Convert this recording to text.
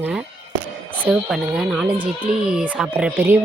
Serve பண்ணுங்கள். 4-5 இட்லி சாப்பிட்ற பெரிய.